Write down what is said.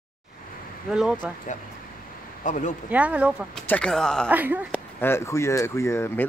We lopen. Ja. Oh, we lopen. Ja, we lopen. Tjaka! Goeiemiddag.